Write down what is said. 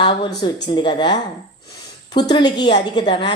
చావలసి వచ్చింది కదా. పుత్రులకి అధిక ధనాన్ని.